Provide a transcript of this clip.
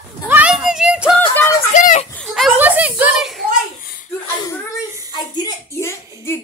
Why did you talk? I wasn't gonna. Quiet. Dude, I didn't eat it. Dude.